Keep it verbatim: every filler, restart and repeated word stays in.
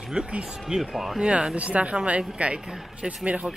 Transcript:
Lucky Speelpark. Ja, dus daar gaan we even kijken. Ze heeft vanmiddag ook